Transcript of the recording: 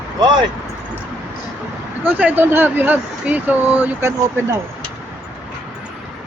Why? Because I don't have, you have key, so you can open now.